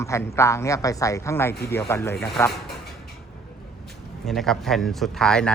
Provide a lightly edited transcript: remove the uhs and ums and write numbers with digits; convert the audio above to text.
แผ่นกลางเนี่ยไปใส่ข้างในทีเดียวกันเลยนะครับ นี่นะครับแผ่นสุดท้าย